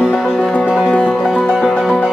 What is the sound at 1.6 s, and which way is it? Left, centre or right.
Music, centre.